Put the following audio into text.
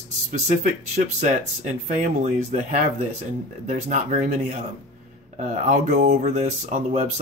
Specific chipsets and families that have this, and there's not very many of them. I'll go over this on the website.